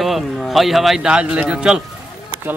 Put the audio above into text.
हई हवाई जहाज ले जो, चल।